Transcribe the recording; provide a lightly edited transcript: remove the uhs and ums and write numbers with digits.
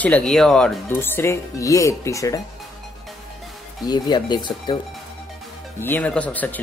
अच्छी लगी है। और दूसरे ये एक टी शर्ट है, ये भी आप देख सकते हो, ये मेरे को सबसे अच्छी।